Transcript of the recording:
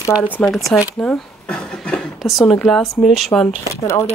Badezimmer gezeigt, ne? Das ist so eine Glasmilchwand. Ich meine auch, der